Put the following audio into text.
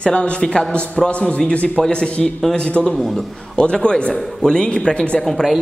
Será notificado dos próximos vídeos e pode assistir antes de todo mundo. Outra coisa, o link para quem quiser comprar ele.